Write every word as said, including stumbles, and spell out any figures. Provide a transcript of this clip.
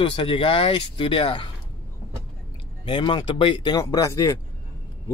Itu saja guys, tu dia. Memang terbaik, tengok beras dia.